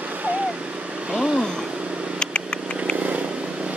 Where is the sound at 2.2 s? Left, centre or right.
Left.